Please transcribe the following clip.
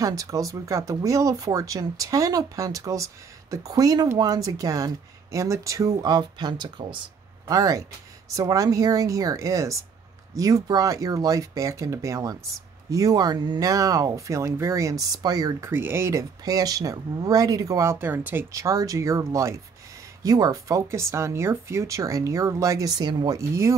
Pentacles. We've got the Wheel of Fortune, Ten of Pentacles, the Queen of Wands again, and the Two of Pentacles. All right, so what I'm hearing here is you've brought your life back into balance. You are now feeling very inspired, creative, passionate, ready to go out there and take charge of your life. You are focused on your future and your legacy and what you